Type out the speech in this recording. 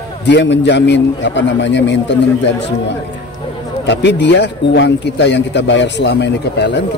Dia menjamin apa namanya maintenance dan semua. Tapi dia uang kita yang kita bayar selama ini ke PLN.